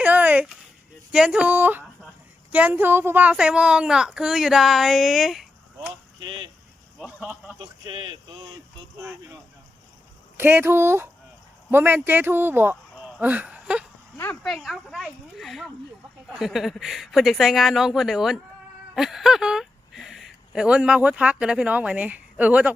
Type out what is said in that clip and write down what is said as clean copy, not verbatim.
เฮ้ย เจนทู เจนทู ผู้บ่าวใส่มองเนาะ คืออยู่ใด บ่ เค บ่ ตัวเค ตัวทูพี่น้อง K2 บ่แม่น J2 บ่ น้ำเป่งเอาก็ได้อยู่ ให้น้องหิ้วบ่ไกลๆ เพิ่นอยากใช้งานน้องเพิ่นเด้ออ้น เอ้ยอ้นมาหดผักกันแล้วพี่น้องบัดนี้ เออ หดดอก